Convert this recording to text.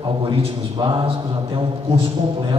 Algoritmos básicos, até um curso completo.